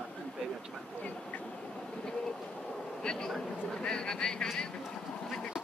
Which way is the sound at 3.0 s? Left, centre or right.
Left.